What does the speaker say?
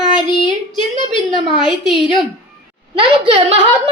മാരിയിൽ ഛിന്ന ഭിന്നമായി തീരും. നമുക്ക് മഹാത്മാ.